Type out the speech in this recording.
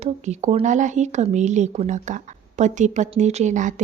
की कोणालाही कमी लेखू नका. पती पत्नीचे नाते.